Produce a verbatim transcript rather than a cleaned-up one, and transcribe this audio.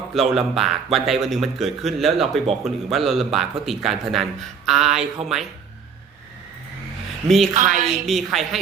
เราลำบากวันใดวันหนึ่งมันเกิดขึ้น แล้วเราไปบอกคนอื่นว่าเราลำบากเพราะติดการพนัน อายเขาไหม มีใครมีใครให้